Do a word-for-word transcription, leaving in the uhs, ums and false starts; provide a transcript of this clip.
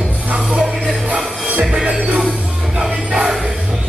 I'm smoking this blunt, sipping the juice, got me nervous.